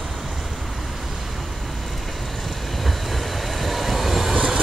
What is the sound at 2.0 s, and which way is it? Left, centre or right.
Train, centre.